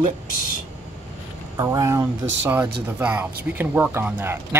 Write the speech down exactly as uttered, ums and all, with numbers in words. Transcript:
Lips around the sides of the valves. We can work on that. Now,